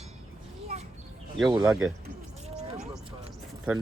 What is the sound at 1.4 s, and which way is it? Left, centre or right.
Speech, centre.